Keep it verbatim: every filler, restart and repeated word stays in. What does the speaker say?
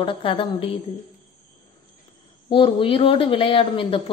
கதை முடியுது. ஓர் உயிரோடு விளையாடும் இந்த.